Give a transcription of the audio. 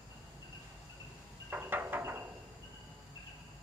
(no speech)